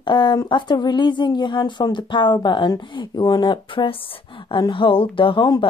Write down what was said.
After releasing your hand from the power button, you want to press and hold the home button.